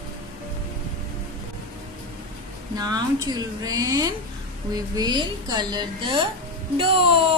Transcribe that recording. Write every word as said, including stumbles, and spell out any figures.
Now children, we will color the dog.